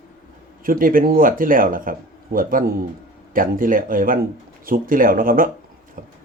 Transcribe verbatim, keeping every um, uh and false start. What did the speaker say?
ชุดนี้เป็นงวดที่แล้วนะครับงวดวันจันทร์ที่แล้วเอ้ยวันศุกร์ที่แล้วเนาะครับเนาะครับ